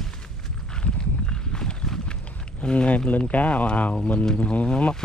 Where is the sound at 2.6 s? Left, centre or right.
Left.